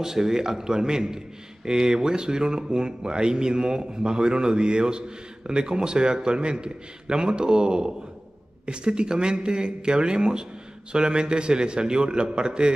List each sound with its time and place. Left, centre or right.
0.0 s a man's voice: centre